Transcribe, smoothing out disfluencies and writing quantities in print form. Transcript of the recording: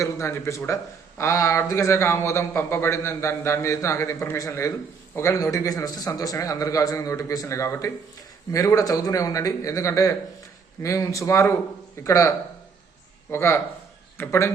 జరుగుతుందని చెప్పేసి కూడా ఆ ఆర్థిక శాఖ ఆమోదం పంపబడిందని దాని మీద అయితే నాకైతే ఇన్ఫర్మేషన్ లేదు. ఒకవేళ నోటిఫికేషన్ వస్తే సంతోషమే, అందరికీ కావాల్సిన నోటిఫికేషన్లే కాబట్టి మీరు కూడా చదువుతూనే ఉండండి. ఎందుకంటే మేము సుమారు ఇక్కడ ఒక ఎప్పటి నుంచి.